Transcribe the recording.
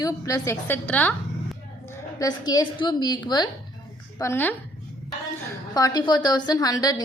Cube plus etcetera plus k cube equal, பாருங்கள், 44,100.